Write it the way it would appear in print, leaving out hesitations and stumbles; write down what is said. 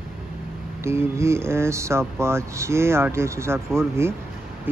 TVS Apache RTX 4V।